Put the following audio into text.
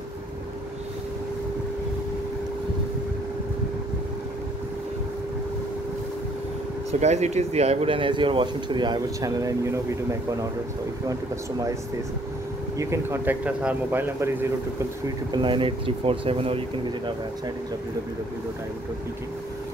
So guys, it is the iWood, and as you are watching to the iWood channel, and you know we do make one order. So if you want to customize this, you can contact us. Our mobile number is 0333 9998347, or you can visit our website is www.iwood.pk.